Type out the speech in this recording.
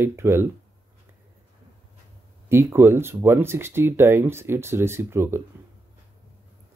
12 equals 160 times its reciprocal.